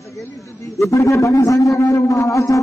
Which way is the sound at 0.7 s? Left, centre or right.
Left.